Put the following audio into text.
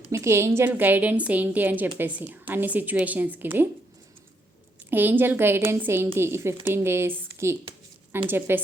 మీకు Angel guidance ఏంటి అని చెప్పేసి అన్ని సిచ్యువేషన్స్కి ఇది ఏంజల్ గైడెన్స్ ఏంటి ఈ 15 డేస్కి అని చెప్పేసి.